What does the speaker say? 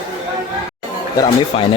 तर आम्ही फायनल.